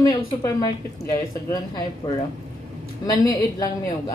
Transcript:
Mi og supermarket guys sa Grand Hyper. Maniid lang mi og.